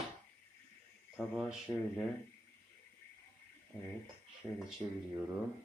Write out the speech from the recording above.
Tabağı şöyle, evet, şöyle çeviriyorum.